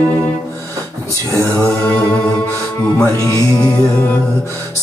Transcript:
Дева Мария.